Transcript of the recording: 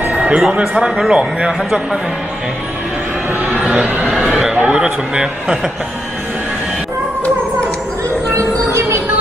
여기 오늘 사람 별로 없네요. 한적하네요. 예. 네, 오히려 좋네요.